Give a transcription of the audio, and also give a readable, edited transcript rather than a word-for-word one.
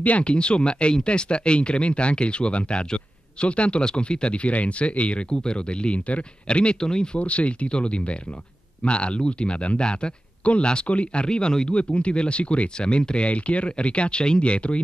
Bianchi, insomma, è in testa e incrementa anche il suo vantaggio. Soltanto la sconfitta di Firenze e il recupero dell'Inter rimettono in forse il titolo d'inverno. Ma all'ultima d'andata, con l'Ascoli arrivano i due punti della sicurezza, mentre Elkjær ricaccia indietro i